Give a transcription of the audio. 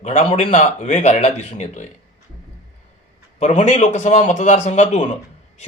घडामोडींना वेग आलेला दिसून येतोय. परभणी लोकसभा मतदारसंघातून.